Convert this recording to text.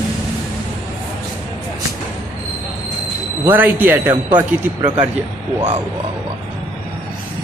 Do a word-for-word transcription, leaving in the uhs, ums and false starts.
Variety item पहा किती प्रकारचे. वा वा वा.